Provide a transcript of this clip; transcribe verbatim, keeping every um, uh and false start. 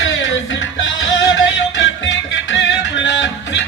சித்தாடையும் கட்டிக்கிட்டு புள்ள.